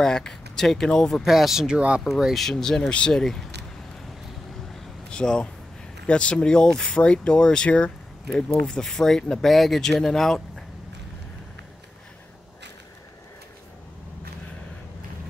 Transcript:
Taking over passenger operations intercity. So, got some of the old freight doors here. They'd move the freight and the baggage in and out.